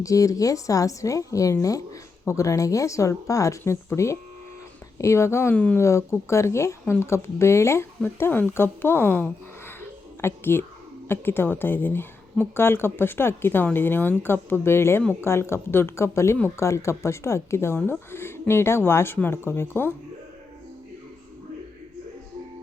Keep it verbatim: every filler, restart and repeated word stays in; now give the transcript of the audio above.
ಜೀರಿಗೆ, ಸಾಸಿವೆ, ಎಣ್ಣೆ ಒಗ್ಗರಣೆಗೆ, ಸ್ವಲ್ಪ ಅರ್ಶಿನದ ಪುಡಿ. ಇವಾಗ ಒಂದು ಕುಕ್ಕರ್ಗೆ ಒಂದು ಕಪ್ ಬೇಳೆ ಮತ್ತು ಒಂದು ಕಪ್ಪು ಅಕ್ಕಿ ಅಕ್ಕಿ ತಗೋತಾ ಇದ್ದೀನಿ. ಮುಕ್ಕಾಲು ಕಪ್ಪಷ್ಟು ಅಕ್ಕಿ ತೊಗೊಂಡಿದ್ದೀನಿ. ಒಂದು ಕಪ್ ಬೇಳೆ, ಮುಕ್ಕಾಲು ಕಪ್, ದೊಡ್ಡ ಕಪ್ಪಲ್ಲಿ ಮುಕ್ಕಾಲು ಕಪ್ಪಷ್ಟು ಅಕ್ಕಿ ತೊಗೊಂಡು ನೀಟಾಗಿ ವಾಶ್ ಮಾಡ್ಕೋಬೇಕು.